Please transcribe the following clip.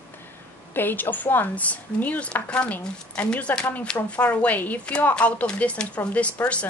Page of Wands. News are coming, and news are coming from far away. If you are out of distance from this person,